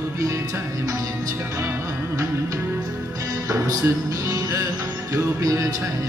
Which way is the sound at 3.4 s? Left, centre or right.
Right.